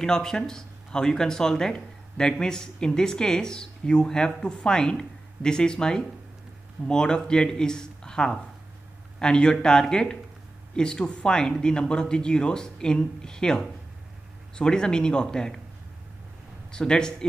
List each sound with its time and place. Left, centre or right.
0.0 s speech: centre
16.7 s speech: centre